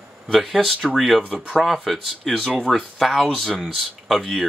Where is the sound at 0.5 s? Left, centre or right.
Centre.